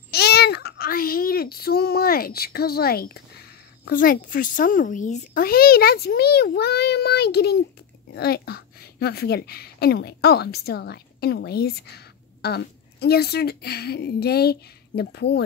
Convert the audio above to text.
And I hate it so much, cause like, for some reason, oh hey, that's me. Why am I getting, like, oh, not forget it. Anyway, oh, I'm still alive. Anyways, yesterday, the pool.